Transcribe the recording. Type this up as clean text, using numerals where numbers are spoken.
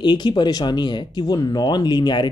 एक ही परेशानी है कि वो नॉन लीनियरिटी।